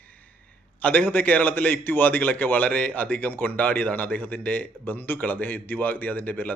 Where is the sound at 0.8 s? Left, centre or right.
Left.